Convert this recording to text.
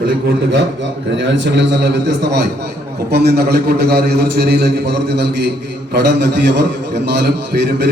കളിക്കൂട്ടുകാർ കഴിഞ്ഞ ആഴ്ചകളിൽ നല്ല വ്യത്യസ്തമായി ഒപ്പം നിന്ന കളിക്കൂട്ടുകാരെ എതിർചേരിയിലേക്ക് പകർത്തി നൽകി കടന്നെത്തിയവർ. എന്നാലും പേരും.